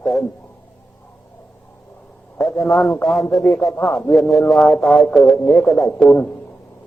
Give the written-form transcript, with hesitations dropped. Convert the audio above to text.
คน เพราะฉะนั้นการสรีกธาตุเวียนวนวายตายเกิดนี้ก็ได้ตุน